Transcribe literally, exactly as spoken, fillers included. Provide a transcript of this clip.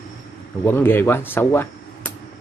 Quấn ghê quá, xấu quá.